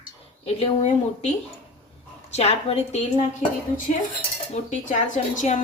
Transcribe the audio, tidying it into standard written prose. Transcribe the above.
એટલે હું એ મોટી 4 પરે તેલ નાખી દીધું છે, મોટી 4 ચમચી.